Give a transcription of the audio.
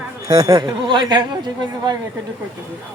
Mobile দেখো, ঠিক আছে ভাই, এখানে কইতেছে।